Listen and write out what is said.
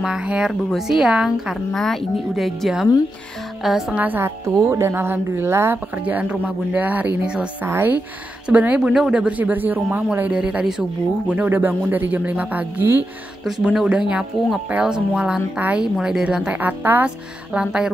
Maher bobo siang karena ini udah jam 12.30 dan alhamdulillah pekerjaan rumah Bunda hari ini selesai. Sebenarnya Bunda udah bersih-bersih rumah mulai dari tadi subuh. Bunda udah bangun dari jam 5 pagi. Terus Bunda udah nyapu, ngepel semua lantai, mulai dari lantai atas, lantai.